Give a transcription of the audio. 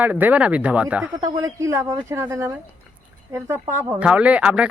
দেবে না বৃদ্ধা ভাতা? মিথ্যে কথা বলে কি লাভ হবে সেনাদের নামে? এটা তো পাপ হবে। তাহলে আপনাকে।